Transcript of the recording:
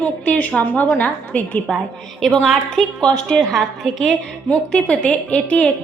মুক্তির সম্ভাবনা বৃদ্ধি পায় এবং আর্থিক কষ্টের হাত থেকে মুক্তি পেতে এটি।